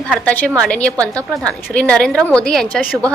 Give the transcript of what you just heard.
भारताचे माननीय पंतप्रधान श्री नरेंद्र मोदी यांच्या शुभ.